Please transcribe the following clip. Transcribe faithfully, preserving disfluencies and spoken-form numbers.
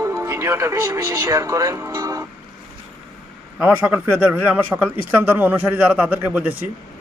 ভিডিওটা বেশি বেশি শেয়ার করেন। আমার সকল প্রিয় দেশবাসী, আমার সকল ইসলাম ধর্ম অনুসারী যারা, তাদেরকে বলতেছি।